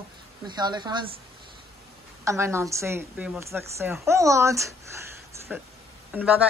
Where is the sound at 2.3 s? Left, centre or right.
Centre.